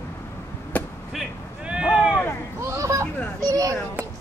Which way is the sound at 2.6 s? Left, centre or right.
Right.